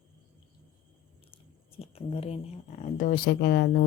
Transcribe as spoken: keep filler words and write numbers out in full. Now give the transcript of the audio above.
Chicken കറി തന്നെ. ദോശയൊക്കെ.